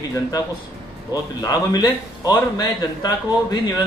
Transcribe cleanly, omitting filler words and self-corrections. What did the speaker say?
की जनता को बहुत लाभ मिले। और मैं जनता को भी निवेदन।